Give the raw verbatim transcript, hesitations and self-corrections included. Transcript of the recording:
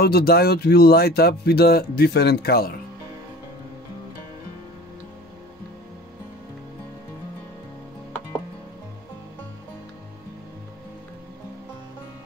The diode will light up with a different color.